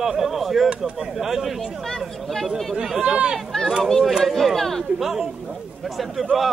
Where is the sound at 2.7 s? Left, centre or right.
Centre.